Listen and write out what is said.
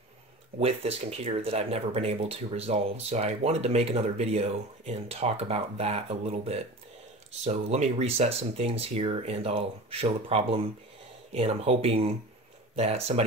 with this computer that I've never been able to resolve. So I wanted to make another video and talk about that a little bit. So let me reset some things here and I'll show the problem. And I'm hoping that somebody